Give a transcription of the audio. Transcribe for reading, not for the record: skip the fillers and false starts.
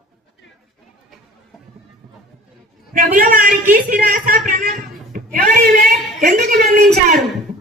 ప్రభుల వారికి శిరాస ప్రణామం. ఎవరివే? ఎందుకు బంధించారు?